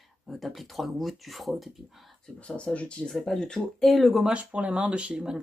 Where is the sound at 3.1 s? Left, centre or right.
Centre.